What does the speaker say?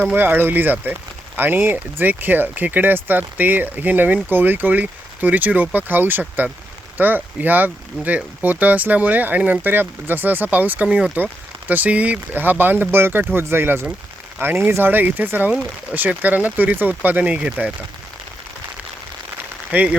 मुळे अडवली जाते आणि जे खेकडे असतात ते ही नवीन कोवळी कोवळी तुरीची रोपं खाऊ शकतात. तर ह्या म्हणजे पोतं असल्यामुळे आणि नंतर या जसं जसं पाऊस कमी होतो तशी हा बांध बळकट होत जाईल अजून आणि ही झाडं इथेच राहून शेतकऱ्यांना तुरीचं उत्पादनही घेता येतं. हे.